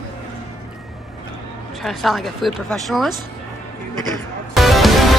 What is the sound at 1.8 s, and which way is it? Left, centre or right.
Speech, centre.